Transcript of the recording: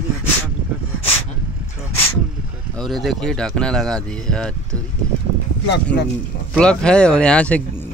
और ये देखिए ढकना लगा दिए है, प्लग है और यहाँ से।